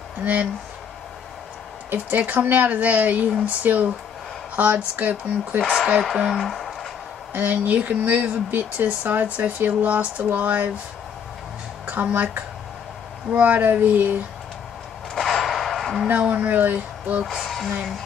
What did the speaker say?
And then if they're coming out of there, you can still hard scope them, quick scope them, and then you can move a bit to the side. So if you're last alive, come like right over here. No one really looks, and then